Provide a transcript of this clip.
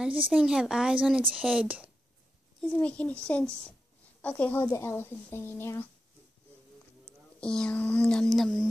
Why does this thing have eyes on its head? Doesn't make any sense. Okay, hold the elephant thingy now. Yum, num, num.